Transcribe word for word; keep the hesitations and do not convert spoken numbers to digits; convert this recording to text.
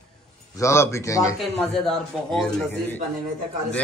ज्यादा बिकेंगे। वाकई मजेदार, बहुत लजीज बने हुए थे।